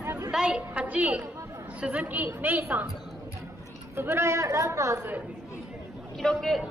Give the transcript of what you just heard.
第8位、鈴木芽衣さん、円谷ランナーズ、記録。